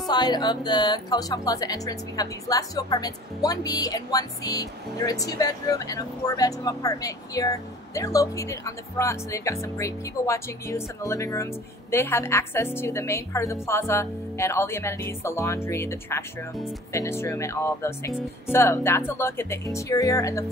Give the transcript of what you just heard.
Side of the Collegetown Plaza entrance, we have these last two apartments, 1B and 1C. They're a 2-bedroom and a 4-bedroom apartment here. They're located on the front, so they've got some great people watching views from the living rooms. They have access to the main part of the plaza and all the amenities, the laundry, the trash rooms, fitness room, and all of those things. So that's a look at the interior and the